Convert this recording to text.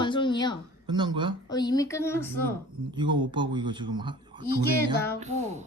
완성이야. 끝난 거야? 어, 이미 끝났어. 이거 오빠고 이거 지금 이게 동생이야? 나고.